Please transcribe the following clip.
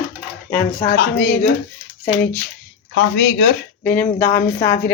Yani saatim geliyor. Kahveyi gör. Sen iç. Kahveyi gör. Benim daha misafirim.